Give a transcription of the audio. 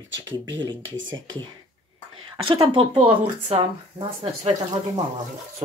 Беленькие всякие. А что там по огурцам? У нас в этом году мало огурцов.